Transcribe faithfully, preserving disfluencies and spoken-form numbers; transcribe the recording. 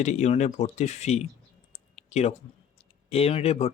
ইউনিটে ভর্তির ফি কীরকম? এই ইউনিটে ভর্তি।